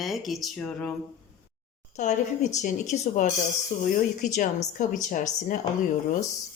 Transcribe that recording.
Geçiyorum. Tarifim için 2 su bardağı sıvıyı yıkayacağımız kap içerisine alıyoruz.